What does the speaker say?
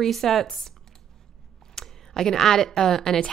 Presets. I can add an